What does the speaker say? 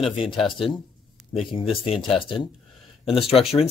Of the intestine, making this the intestine, and the structure